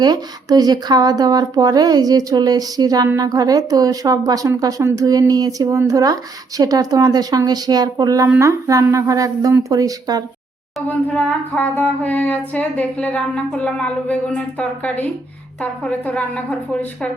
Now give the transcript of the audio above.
তো এই যে খাওয়া দাওয়ার পরে এই যে চলে এসেছি রান্নাঘরে। তো সব বাসন কাসন ধুয়ে নিয়েছি বন্ধুরা, সেটা তোমাদের সঙ্গে শেয়ার করলাম না। রান্নাঘর একদম পরিষ্কার। তো বন্ধুরা, খাওয়া দাওয়া হয়ে গেছে, দেখলে রান্না করলাম আলু বেগুনের তরকারি। তারপরে তো রান্নাঘর পরিষ্কার।